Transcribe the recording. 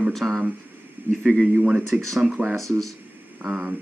Summertime, you figure you want to take some classes.